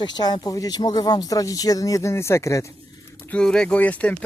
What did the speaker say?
Chciałem powiedzieć, mogę wam zdradzić jeden jedyny sekret, którego jestem